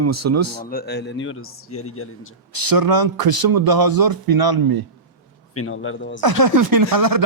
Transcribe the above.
Musunuz? Vallahi eğleniyoruz yeri gelince. Şırnak'ın kışı mı daha zor, final mi? Finaller de var. Finaller.